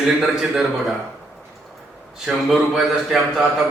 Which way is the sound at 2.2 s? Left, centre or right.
Centre.